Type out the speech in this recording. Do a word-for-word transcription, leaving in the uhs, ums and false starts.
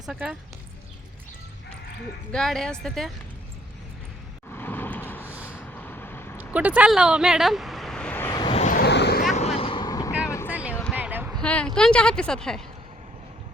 सकाळ गाड्या असते त्या. कुठं चालला हो मॅडम? कामाला चालले हो मॅडम. हा, कोणत्या ऑफिसात आहे?